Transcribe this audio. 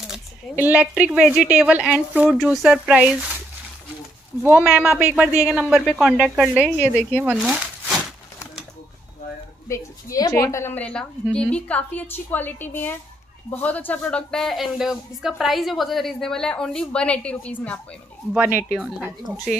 Electric vegetable and fruit juicer price, वो ma'am आप एक बार दिए गए नंबर पे कांटेक्ट कर ले। ये देखिए वन मोर। देखिए ये बॉटल अम्ब्रेला, ये भी काफी अच्छी क्वालिटी में है, बहुत अच्छा प्रोडक्ट है एंड इसका प्राइस भी बहुत ज्यादा रीजनेबल है, ओनली 180 रुपीज में आपको ये मिलेगी। 180 ओनली। जी।